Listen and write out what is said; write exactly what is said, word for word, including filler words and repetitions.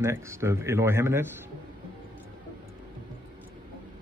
Next of Eloy Jimenez.